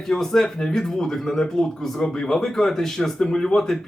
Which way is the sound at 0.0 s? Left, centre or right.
Centre.